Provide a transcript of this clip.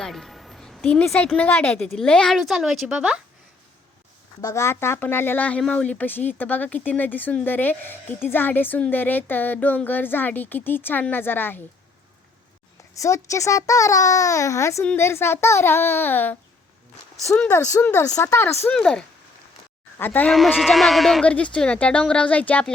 गाडी तिन्ही साईडनं गाड्या आहेत, ती लय हळू चालवायची बाबा. बघा, आता आपण आलेलो आहे माऊलीपाशी. इथं बघा किती नदी सुंदर आहे, किती झाडे सुंदर आहेत, डोंगर, झाडी, किती छान नजारा आहे. स्वच्छ सातारा हा सुंदर सातारा, सुंदर सुंदर सातारा सुंदर. आता ह्या म्हशीच्या मागे डोंगर दिसतोय ना, त्या डोंगरावर जायचे आपल्या.